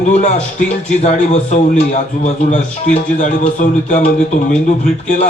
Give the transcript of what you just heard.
मेंदूला स्टीलची जाळी बसवली, आजूबाजूला स्टीलची जाळी बसवली, त्यामध्ये तो मेंदू फिट केला.